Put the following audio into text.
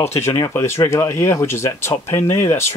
Voltage on the output of this regulator here, which is that top pin there, that's